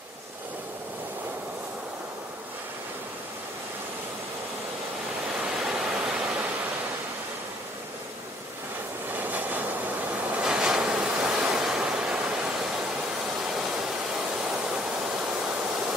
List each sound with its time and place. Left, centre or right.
5.7 s waterfall: centre
9.1 s vehicle: right
10.4 s waves: centre
13.5 s waterfall: centre